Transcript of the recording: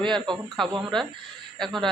আর কখন খাবো আমরা। এখন।